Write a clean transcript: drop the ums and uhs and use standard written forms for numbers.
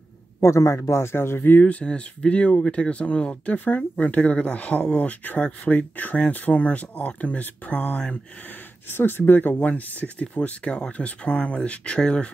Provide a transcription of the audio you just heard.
Welcome back to Blast Guys Reviews. In this video, we're going to take a look at something a little different. We're going to take a look at the Hot Wheels Trackfleet Transformers Optimus Prime. This looks to be like a 1/64 scale Optimus Prime with this trailer.